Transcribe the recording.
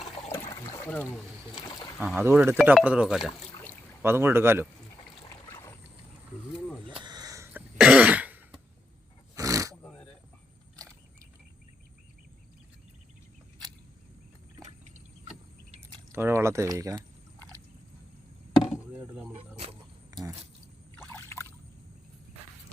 ആ, അതുകൂടെ എടുത്തിട്ട് അപ്പുറത്തോട്ട് വെക്കാച്ചാ. അപ്പോൾ അതും കൂടെ എടുക്കാമല്ലോ. തുഴ വള്ളത്തെ ഉപയോഗിക്കണേ. നമ്മൾ. ആ.